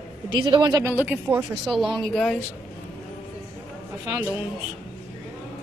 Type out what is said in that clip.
But these are the ones I've been looking for for so long, you guys. I found the ones.